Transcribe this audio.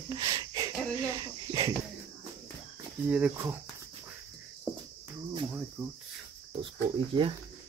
ये देखो, Oh my God, उसको ये किया।